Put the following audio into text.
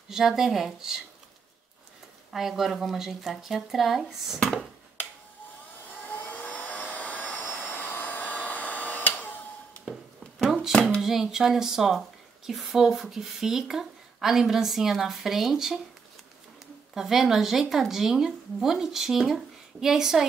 Já derrete. Aí agora vamos ajeitar aqui atrás. Prontinho, gente, olha só que fofo que fica. A lembrancinha na frente, tá vendo? Ajeitadinha, bonitinha. E é isso aí.